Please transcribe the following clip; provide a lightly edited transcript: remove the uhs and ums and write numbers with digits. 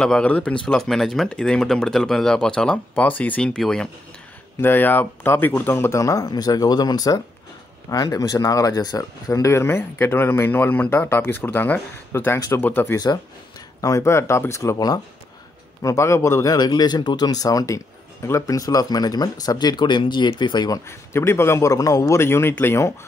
பார்க்குறது principal of management. இதை மட்டும் படித்தால் இதாக பாஸ் ஆகலாம். Pass ஈஸின்னு BOM. இந்த டாபிக் கொடுத்தவங்க பார்த்தாங்கன்னா Mister Gauthaman sir and Mister Nagaraja sir. ரெண்டு பேருமே கேட்டோன்னே ரொம்ப இன்வால்மெண்ட்டாக டாபிக்ஸ் கொடுத்தாங்க. So thanks to both of you sir. நம்ம இப்போ டாபிக்ஸ்குள்ளே போகலாம். நம்ம பார்க்க போகிறது பார்த்தீங்கன்னா ரெகுலேஷன் 2017 ஓகேங்களா, principle of management, subject code MG8551. எப்படி பார்க்க போகிறோம் அப்படின்னா ஒவ்வொரு யூனிட்லையும்.